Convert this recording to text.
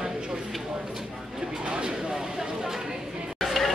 Choice to be.